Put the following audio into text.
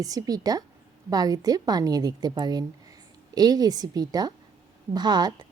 রেসিপিটা বাড়িতে বানিয়ে দেখতে পারেন। এই রেসিপিটা ভাত।